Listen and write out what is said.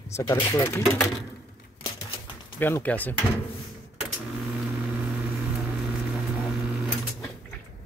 Sacar esto de aquí. Vean lo que hace.